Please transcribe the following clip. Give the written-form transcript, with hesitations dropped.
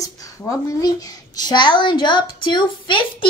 Probably challenge up to 50.